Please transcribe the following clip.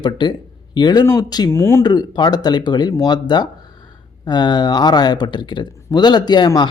703 பாடத்தலைப்புகளில் முவத்தா ஆராயப்பட்டிருக்கிறது. முதல் அத்தியாயமாக